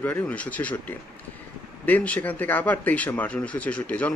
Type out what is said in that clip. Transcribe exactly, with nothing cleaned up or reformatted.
ফেব্রুয়ারি উনিশশো ছেষট্টি। দেন সেখান থেকে আবার তেইশে মার্চ উনিশশো ছেষট্টি জন্ম।